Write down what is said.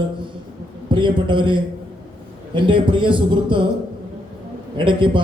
പ്രിയപ്പെട്ടവരെ, എന്റെ പ്രിയ സുഹൃത്ത് ഇടയ്ക്ക്.